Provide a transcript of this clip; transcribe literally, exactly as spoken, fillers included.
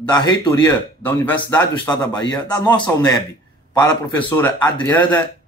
Da reitoria da Universidade do Estado da Bahia, da nossa U N E B, para a professora Adriana.